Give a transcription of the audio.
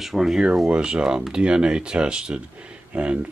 This one here was DNA tested and